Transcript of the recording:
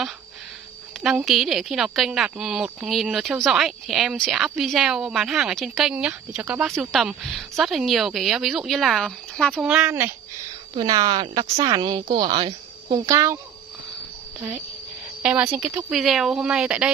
đăng ký để khi nào kênh đạt 1.000 lượt theo dõi thì em sẽ up video bán hàng ở trên kênh nhá, để cho các bác sưu tầm rất là nhiều cái, ví dụ như là hoa phong lan này, rồi là đặc sản của vùng cao. Đấy. Em xin kết thúc video hôm nay tại đây.